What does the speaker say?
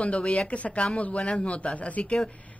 Cuando veía que sacábamos buenas notas. Así que